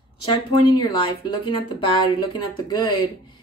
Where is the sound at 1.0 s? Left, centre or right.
Centre.